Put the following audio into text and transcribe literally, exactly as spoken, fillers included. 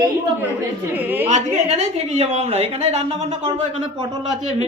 আজকে এখানেই থেকে যাবো আমরা, এখানেই রান্না বান্না করবো। এখানে পটল আছে।